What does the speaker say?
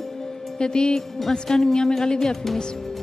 γιατί μας κάνει μια μεγάλη διαφήμιση.